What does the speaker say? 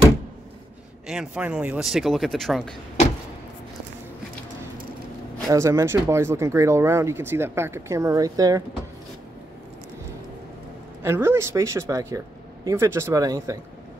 And finally, let's take a look at the trunk. As I mentioned, body's looking great all around. You can see that backup camera right there. And really spacious back here. You can fit just about anything.